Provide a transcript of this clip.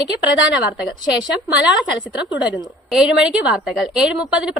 പ്രധാന വാർത്തകൾ. ശേഷം മലയാള ചലച്ചിത്രം തുടരുന്നു. 7 മണിക്ക് വാർത്തകൾ. 7:30-ന്.